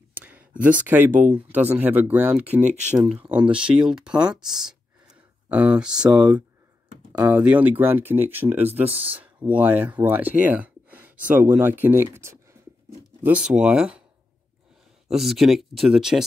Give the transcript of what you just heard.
This cable doesn't have a ground connection on the shield parts, so the only ground connection is this wire right here. So when I connect this wire, this is connected to the chassis.